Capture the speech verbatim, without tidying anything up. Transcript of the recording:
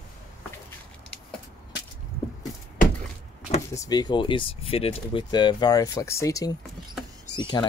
This vehicle is fitted with the VarioFlex seating, so you can